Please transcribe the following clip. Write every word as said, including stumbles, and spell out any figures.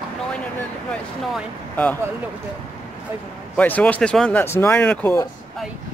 Nine and a, no, it's nine. Oh. But a little bit over nine. Wait, so what's this one? That's nine and a quarter. That's eight.